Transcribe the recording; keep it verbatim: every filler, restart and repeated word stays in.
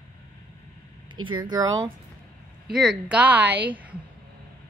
If you're a girl, if you're a guy,